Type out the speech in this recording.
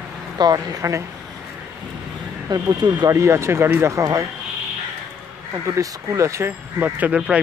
তার এখানে প্রচুর গাড়ি আছে, গাড়ি রাখা হয়। দুটো স্কুল আছে বাচ্চাদের।